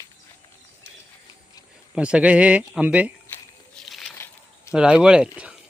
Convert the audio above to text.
पण सगळे हे आंबे रायवळ आहेत.